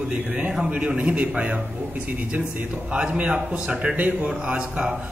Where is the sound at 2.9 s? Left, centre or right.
Right.